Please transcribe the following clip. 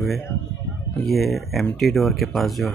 ये empty door के पास जो।